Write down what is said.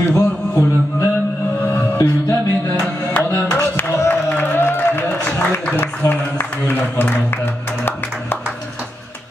Qo'yvor qo'limni, uyda meni onam kutmoqda, deya chiroyli izhorlarni sizga yo'llab qolmoqda.